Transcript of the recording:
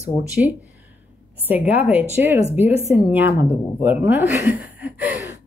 Случи. Сега вече, разбира се, няма да го върна.